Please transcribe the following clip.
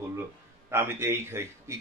বললো, আমি তো এই খাই, কি।